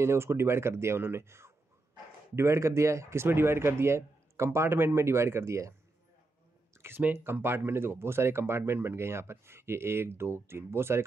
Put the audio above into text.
उसको डिवाइड कर दिया उन्होंने, डिवाइड कर दिया है। किसमें डिवाइड कर दिया है? कंपार्टमेंट में डिवाइड कर दिया है। किसमें? कंपार्टमेंट में। देखो बहुत सारे कंपार्टमेंट बन गए यहाँ पर, ये 1 2 3, बहुत सारे।